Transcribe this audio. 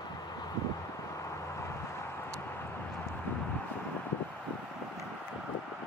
(no speech)